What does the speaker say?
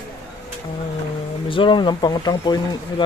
Mizoram lampang atang pawhin helai.